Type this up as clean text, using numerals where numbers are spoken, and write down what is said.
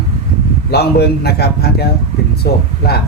ลองเบิ่งนะครับหากจะเป็นโชคลาภ